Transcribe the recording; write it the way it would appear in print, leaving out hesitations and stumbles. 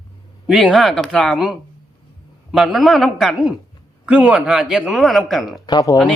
วิ่ง 5 กับ 3 บัดมันมานำกัน คืองวด 57 มันมานำกัน ครับผม อันนี้